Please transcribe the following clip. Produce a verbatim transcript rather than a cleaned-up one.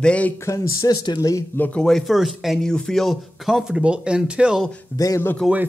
They consistently look away first, and you feel comfortable until they look away.